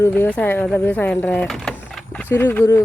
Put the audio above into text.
விவசாயம், அதான் விவசாயன்ற சிறு குறு.